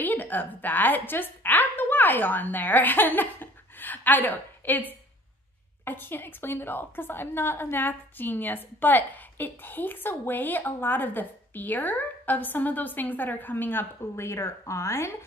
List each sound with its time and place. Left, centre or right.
0.0 s a woman's voice: left